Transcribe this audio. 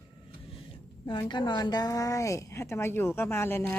นอนก็นอนได้ ถ้าจะมาอยู่ก็มาเลยนะ